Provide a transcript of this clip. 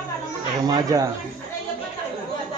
Remaja.